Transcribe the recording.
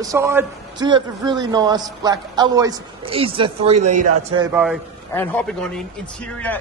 The side do have the really nice black alloys. Is the 3-litre turbo, and hopping on in, interior